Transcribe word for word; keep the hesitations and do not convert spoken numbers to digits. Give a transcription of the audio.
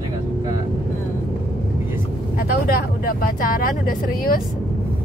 Nggak suka. Iya sih. Atau udah udah pacaran, udah serius.